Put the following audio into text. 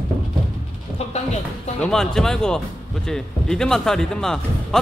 턱 당겨, 턱 당겨. 너무 앉지 말고. 그렇지. 리듬만 타, 리듬만.